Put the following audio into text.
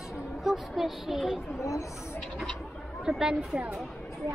So squishy. This. The pencil.